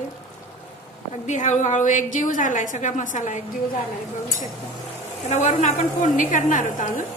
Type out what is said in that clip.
अगदी हळूहळू एकजीव झालाय सगळा मसाला, एकजीव झालाय बघू शकता. त्याला वरून आपण फोडणी करणार आहोत अजून.